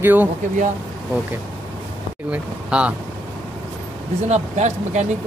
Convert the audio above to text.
You. Okay भैया। Okay, एक minute. हाँ। This is the best mechanic.